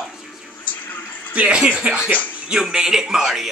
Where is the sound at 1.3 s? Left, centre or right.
Right.